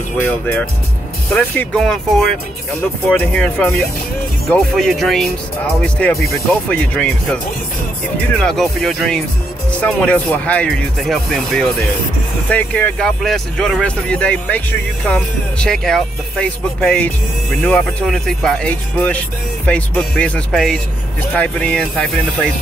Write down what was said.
As well there. So let's keep going forward. I look forward to hearing from you. Go for your dreams. I always tell people, go for your dreams, because if you do not go for your dreams, someone else will hire you to help them build theirs. So take care. God bless. Enjoy the rest of your day. Make sure you come check out the Facebook page, Renew Opportunity by H. Bush, Facebook business page. Just type it in the Facebook.